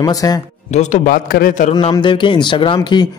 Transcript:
Famous हैं। दोस्तों बात कर रहे हैं तरुण नामदेव के इंस्टाग्राम की।